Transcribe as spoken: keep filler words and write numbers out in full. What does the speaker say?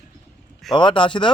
বাবা, একটা হাসি দাও।